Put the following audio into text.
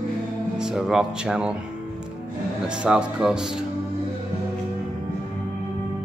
It's a rock channel on the south coast.